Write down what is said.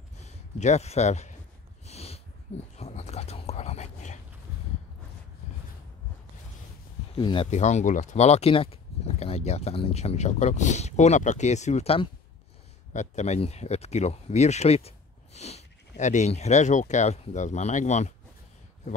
Jeffel. Haladgatunk valamennyire. Ünnepi hangulat valakinek, nekem egyáltalán nincs, semmi is akarok. Hónapra készültem, vettem egy 5 kilo virslit, edény rezsó kell, de az már megvan.